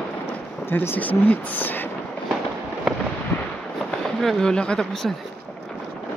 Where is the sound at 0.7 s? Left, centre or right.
Left.